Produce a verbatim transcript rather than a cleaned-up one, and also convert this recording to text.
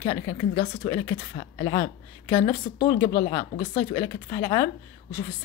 كان كنت قاصته إلى كتفها العام، كان نفس الطول قبل العام وقصيته إلى كتفها العام، وشوف.